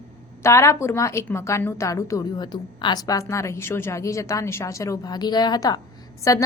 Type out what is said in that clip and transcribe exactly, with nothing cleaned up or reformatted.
તારાપુરમાં એક મકાનનું તાળું તોડ્યું હતું. આસપાસના રહીશો જાગી જતા નિશાચરો ભાગી ગયા હતા. સદનસીબે.